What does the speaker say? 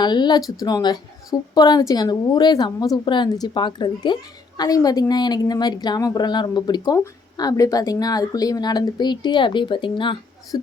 நல்லா சுற்றுனோங்க. சூப்பராக இருந்துச்சுங்க. அந்த ஊரே செம்ம சூப்பராக இருந்துச்சு பார்க்குறதுக்கு. அதையும் பார்த்திங்கன்னா எனக்கு இந்த மாதிரி கிராமப்புறம்லாம் ரொம்ப பிடிக்கும். அப்படியே பார்த்திங்கன்னா அதுக்குள்ளேயும் நடந்து போயிட்டு அப்படியே பார்த்திங்கன்னா.